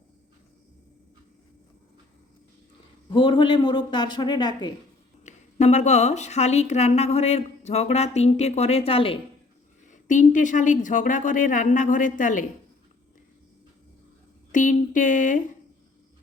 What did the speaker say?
ভোর হলে মোরগ তার স্বরে ডাকে। নাম্বার গ, শালিক রান্নাঘরের ঝগড়া তিনটে করে চালে। তিনটে শালিক ঝগড়া করে রান্নাঘরের চালে। তিনটে।